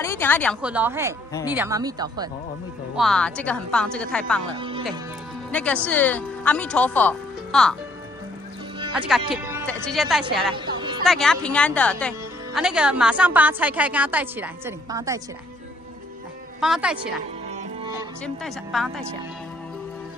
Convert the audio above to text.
你一定要念佛咯嘿，你念阿弥陀佛。阿弥陀佛。哇，这个很棒，这个太棒了。对，那个是阿弥陀佛啊，啊，这个直接带起来，来，带给他平安的，对。啊，那个马上帮他拆开，给他带起来，这里帮他带起来，来，帮他带起来，先带上，帮他带起来。